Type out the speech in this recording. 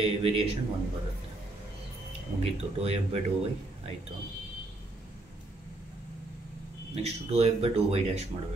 Variation 1 ಬರುತ್ತೆ. ಮುಗೀತು. Dou f by dou y ಆಯಿತು. Next dou f by dou y dash ಮಾಡಬೇಕು.